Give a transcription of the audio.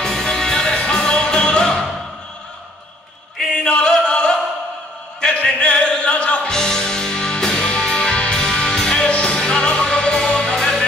No me ha dejado nada y nada, nada que tenerla ya. Es una ladrona de.